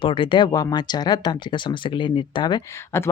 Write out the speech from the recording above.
Powder ಇದೆ. ವಾಮಾಚಾರ, ತಾಂತ್ರಿಕ ಸಮಸ್ಯೆಗಳೇನಿರ್ತವೆ ಅಥವಾ.